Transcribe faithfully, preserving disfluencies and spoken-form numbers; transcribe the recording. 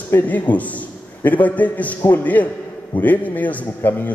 Perigos. Ele vai ter que escolher por ele mesmo caminhos.